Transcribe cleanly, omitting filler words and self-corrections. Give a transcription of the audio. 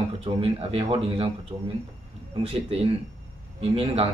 Phachom in, ave ho ding jong phachom in, lungset tah in, Mimin Gangte.